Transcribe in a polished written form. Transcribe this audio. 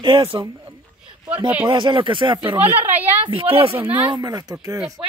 Eso, me puede hacer lo que sea, pero mis cosas no me las toques.